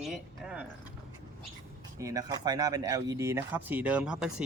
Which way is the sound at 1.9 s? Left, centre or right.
Centre.